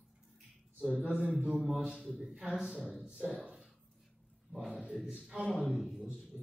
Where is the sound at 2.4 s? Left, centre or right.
Centre.